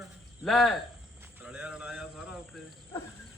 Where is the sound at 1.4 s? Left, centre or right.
Centre.